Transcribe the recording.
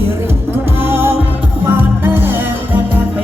ริมคลองป่าแดงแดงแดงไป